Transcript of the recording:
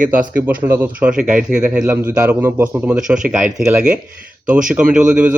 তো আজকে প্রশ্নটা তো সরাসরি গাইড থেকে দেখাই দিলাম। যদি আরো কোনো প্রশ্ন তোমাদের সরাসরি গাইড থেকে লাগে, তো অবশ্যই কমেন্টে বলে দেবে।